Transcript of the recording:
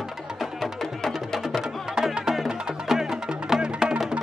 (no speech)